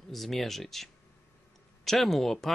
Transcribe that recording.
zmierzyć. Czemu, o